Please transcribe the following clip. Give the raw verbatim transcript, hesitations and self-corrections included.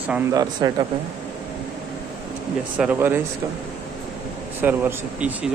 शानदार सेटअप है। यह सर्वर है इसका, सर्वर से पीसी।